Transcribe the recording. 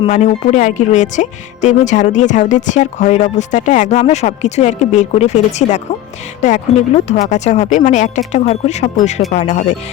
মানে উপরে আর কি রয়েছে। তো এভাবে ঝাড়ু দিয়ে ঝাড়ু দিচ্ছি। আর ঘরের অবস্থাটা একদম আমরা সব কিছুই আর কি বের করে ফেলেছি দেখো। তো এখন এগুলো ধোয়া কাচা হবে, মানে একটা একটা ঘর করে সব পরিষ্কার করানো হবে।